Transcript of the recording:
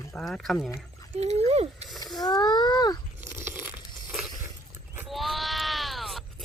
ปาดคำนี่ไหม โอ้